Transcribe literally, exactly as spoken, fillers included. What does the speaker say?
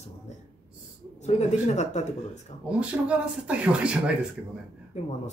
もんね。それができなかったってことですか？面白がらせたいわけじゃないですけどね。でもあの。